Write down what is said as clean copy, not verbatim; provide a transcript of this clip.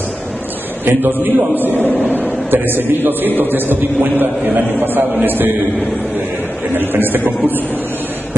En 2011, 13.200, de esto di cuenta el año pasado en este concurso.